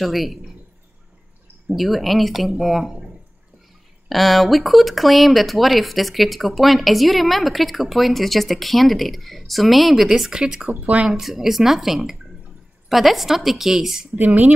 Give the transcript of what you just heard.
Do anything more. We could claim that what if this critical point, as you remember, critical point is just a candidate. So maybe this critical point is nothing. But that's not the case. The minimum